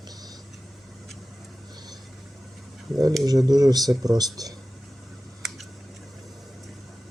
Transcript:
Далі вже дуже все просто.